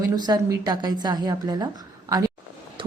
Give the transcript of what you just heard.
चवीनुसार मीठ टाकायचं आहे आपल्याला आणि.